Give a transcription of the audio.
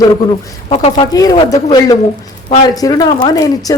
దొరుకును. ఒక ఫకీరు వద్దకు వెళ్ళుము. వారి చిరునామా నేనిచ్చేదను.